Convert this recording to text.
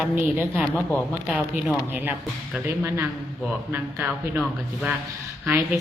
ำนี้เด้อค่ะ มาบอกมากล่าวพี่น้องให้รับ ก็เลยมานั่งบอกนั่งกล่าวพี่น้องก็สิว่าหายไป